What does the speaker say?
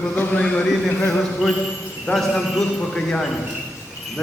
Преподобної Марії, нехай Господь дасть нам дух покаяння.